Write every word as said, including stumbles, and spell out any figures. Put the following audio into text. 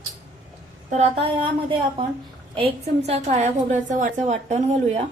तर आता यामध्ये आपण एक चमचा काळ्या खोबऱ्याचं वाटचं वाटण घालूया.